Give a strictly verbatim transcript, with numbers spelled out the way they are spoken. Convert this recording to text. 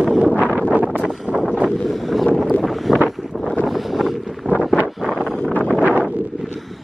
(no speech)